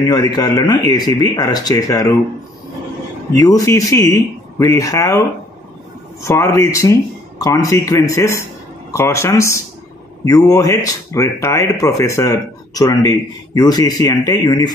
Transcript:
అధికారులను ACB arrest చేశారు. UCC will have far reaching consequences, cautions UOH retired professor. చూడండి, UCC అంటే